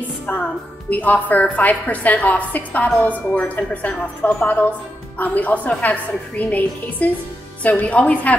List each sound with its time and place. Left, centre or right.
0.3 s a woman's voice: centre